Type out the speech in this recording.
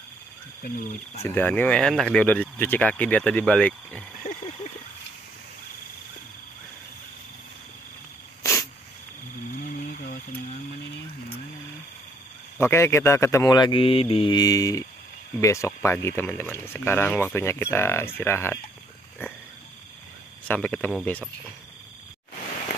Si Dani enak, dia udah cuci kaki dia tadi balik. Gimana nih kawasan yang aman ini? Gimana nih? Oke, kita ketemu lagi di besok pagi teman-teman. Sekarang waktunya kita istirahat. Sampai ketemu besok.